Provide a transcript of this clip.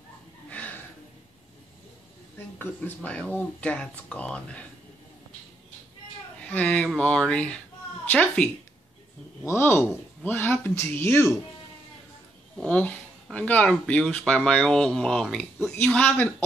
Thank goodness my old dad's gone. Hey, Marty. Jeffy! Whoa, what happened to you? Oh, I got abused by my old mommy. You have an